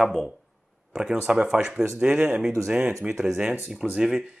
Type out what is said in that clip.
Bom. Para quem não sabe, a faixa de preço dele é 1.200, 1.300, inclusive.